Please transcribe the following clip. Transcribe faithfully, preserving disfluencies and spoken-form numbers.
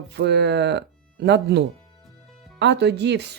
в, на дно. А тоді всю.